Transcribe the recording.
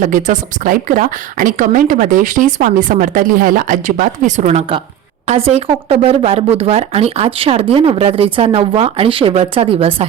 लगेच सबस्क्राईब करा आणि कमेंटमध्ये श्री स्वामी समर्थ लिहायला अजिबात विसरू नका. आज 1 ऑक्टोबर, वार बुधवार आणि आज शारदीय नवरात्रीचा नववा आणि शेवटचा दिवस आहे.